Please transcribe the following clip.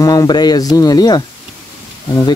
Uma ombreiazinha ali, ó. Vamos ver.